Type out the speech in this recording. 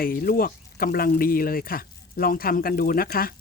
ลวกกำลังดีเลยค่ะ ลองทำกันดูนะคะ